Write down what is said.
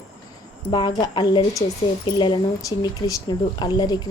బాగా అల్లరి చేసే పిల్లలను చిన్ని కృష్ణుడు, అల్లరి.